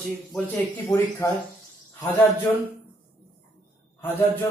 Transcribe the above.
বলছে একটি পরীক্ষায় 1000 জন।